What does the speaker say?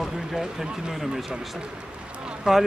Olduğunca temkinli oynamaya çalıştık.